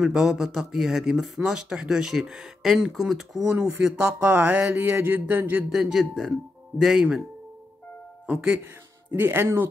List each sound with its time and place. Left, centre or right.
0.0 s speech: centre
3.5 s speech: centre
4.6 s speech: right
5.7 s speech: centre
6.8 s speech: centre
9.1 s speech: right